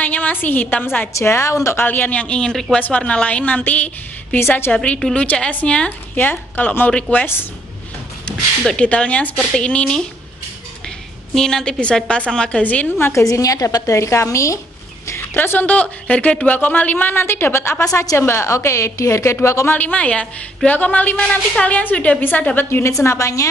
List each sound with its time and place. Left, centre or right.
0.0 s a woman's voice: left
1.1 s a woman's voice: left
1.9 s a woman's voice: left
4.4 s a woman's voice: left
4.8 s a woman's voice: centre
6.1 s a woman's voice: left
8.3 s a woman's voice: centre
11.3 s a woman's voice: centre
13.1 s a woman's voice: left
15.0 s a woman's voice: left
19.7 s a woman's voice: left
22.8 s a woman's voice: left